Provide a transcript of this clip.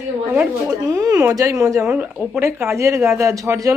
আমার মজাই মজা, আমার ওপরে কাজের গাদা, ঝড় জল।